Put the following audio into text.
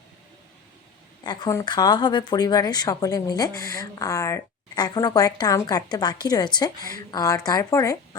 এখন খাওয়া হবে পরিবারের সকলে মিলে। আর এখনও কয়েকটা আম কাটতে বাকি রয়েছে। আর তারপরে।